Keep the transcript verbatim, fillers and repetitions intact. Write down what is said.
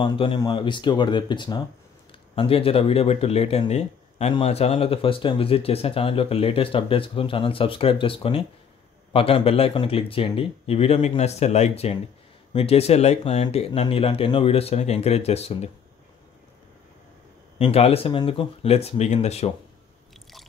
అంతోని మా విస్కీ ఒకటి తెప్పించిన, అందుకే జర వీడియో పెట్టు లేట్ అయింది. అండ్ మన ఛానల్ అయితే first time visit చేసిన ఛానల్ యొక్క లేటెస్ట్ అప్డేట్స్ కోసం ఛానల్ సబ్స్క్రైబ్ చేసుకొని పక్కన bell icon click చేయండి. ఈ వీడియో మీకు నచ్చితే లైక్ చేయండి. మీరు చేసే లైక్ నా అంటే నన్ను ఇలాంటి ఎన్నో వీడియోస్ చేయడానికి ఎంకరేజ్ చేస్తుంది. ఇంకా ఆలస్యం ఎందుకు, let's begin the show.